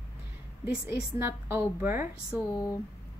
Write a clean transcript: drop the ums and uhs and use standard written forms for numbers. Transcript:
This is not over. So,